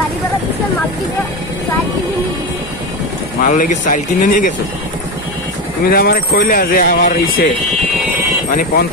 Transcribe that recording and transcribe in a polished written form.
মাল লেগে চাল কিনে নিয়ে গেছো? তুমি যে আমার কইলা যে আমার ইসে মানে।